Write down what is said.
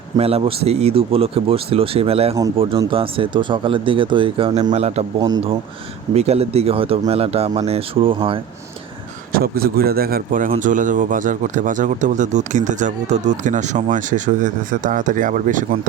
মেলা বসছে, ঈদ উপলক্ষে বসছিল, সেই মেলা এখন পর্যন্ত আছে। তো সকালের দিকে তো এই কারণে মেলাটা বন্ধ, বিকালের দিকে হয়তো মেলাটা মানে শুরু হয়। সব কিছু ঘুরে দেখার পর এখন চলে যাব বাজার করতে। বাজার করতে বলতে দুধ কিনতে যাব। তো দুধ কেনার সময় শেষ হয়ে যেতেছে, তাড়াতাড়ি আবার বেশিক্ষণ।